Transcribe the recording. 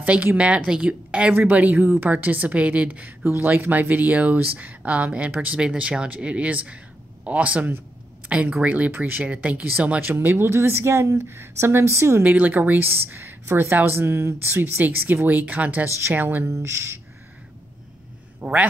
Thank you, Matt. Thank you, everybody who participated, who liked my videos, and participated in this challenge. It is awesome and greatly appreciated. Thank you so much. And maybe we'll do this again sometime soon. Maybe like a race for 1,000 sweepstakes giveaway contest challenge raffle.